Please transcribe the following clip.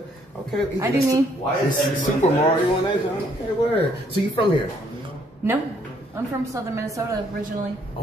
Okay. I do me. Why is Super Mario on that, John? Okay, word. So you from here? No, I'm from southern Minnesota originally.